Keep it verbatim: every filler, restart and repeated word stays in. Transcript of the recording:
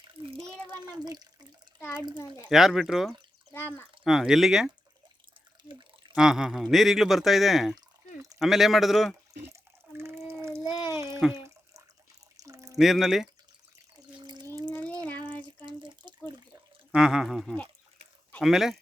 ಬೀಳವನ್ನ ಬಿಟ್ಟಾದ್ಮೇಲೆ. ಯಾರು ಬಿಟ್ಟರು? ರಾಮ. ಹಾಂ, ಎಲ್ಲಿಗೆ? ಹಾಂ ಹಾಂ ಹಾಂ ನೀರು ಈಗಲೂ ಬರ್ತಾ ಇದೆ. ಆಮೇಲೆ ಏನು ಮಾಡಿದ್ರು? ಆಮೇಲೆ ನೀರಿನಲ್ಲಿ? ನೀರಿನಲ್ಲಿ ರಾಮ ಹಚ್ಕೊಂಡ್ಬಿಟ್ಟು ಕುಡಿದ್ರು. ಹಾಂ ಹಾಂ ಹಾಂ ಹಾಂ ಆಮೇಲೆ?